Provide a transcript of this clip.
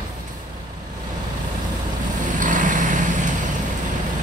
(no speech)